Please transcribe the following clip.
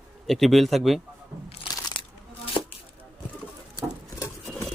একটি বেল থাকবে।